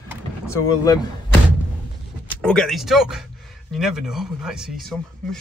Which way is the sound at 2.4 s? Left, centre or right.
Centre.